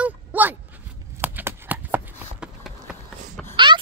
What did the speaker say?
1.